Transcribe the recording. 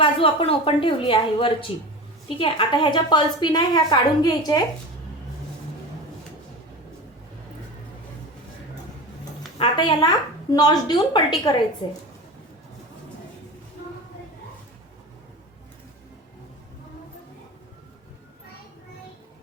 बाजू आपण ओपन ठेवली आहे वरची, ठीक आहे. आता ह्या ज्या पर्ल्स पिन आहे ह्या काढून घ्यायच्या आहेत. आता याला नॉच देऊन पलटी करायचे.